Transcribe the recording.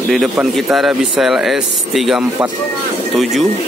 Di depan kita ada bis LS 347.